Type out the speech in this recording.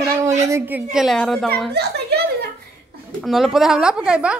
Mira como que le agarra esta mujer. No le puedes hablar porque ahí va.